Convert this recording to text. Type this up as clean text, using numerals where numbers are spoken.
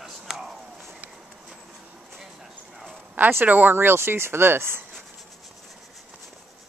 I should have worn real shoes for this.